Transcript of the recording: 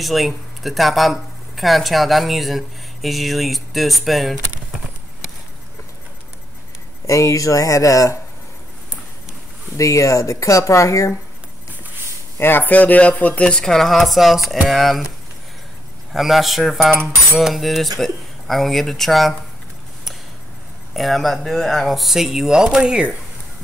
Usually the type kind of challenge I'm using is usually you do a spoon, and usually I had the cup right here, and I filled it up with this kind of hot sauce, and I'm not sure if I'm willing to do this, but I'm gonna give it a try. And I'm about to do it. I'm gonna see you over here.